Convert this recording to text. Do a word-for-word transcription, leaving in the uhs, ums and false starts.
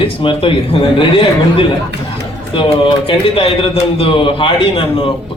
ಮರ್ತೋಗಿದೆ, ನಾನು ರೆಡಿಯಾಗಿ ಬಂದಿಲ್ಲ. ಸೊ ಖಂಡಿತ ಇದ್ರದ್ದೊಂದು ಹಾಡಿ ನಾನು.